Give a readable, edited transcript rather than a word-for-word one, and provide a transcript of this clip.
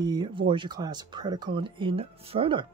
The Voyager class Predacon Inferno.